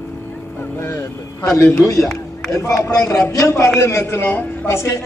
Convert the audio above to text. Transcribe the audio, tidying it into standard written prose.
Amen. Alléluia. Elle va apprendre à bien parler maintenant parce que.